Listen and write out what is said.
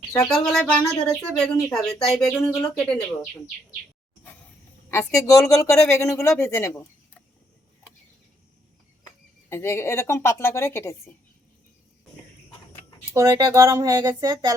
সকালবেলায় বায়না ধরেছে বেগুনি খাবে, তাই বেগুনিগুলো কেটে নেব এখন। আজকে গোল গোল করে বেগুনিগুলো ভেজে নেব। এরকম পাতলা করে কেটেছি। কড়াইটা গরম হয়ে গেছে, তেল।